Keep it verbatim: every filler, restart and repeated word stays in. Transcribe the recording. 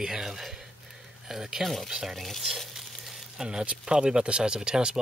We have a cantaloupe starting. It's, I don't know, it's probably about the size of a tennis ball.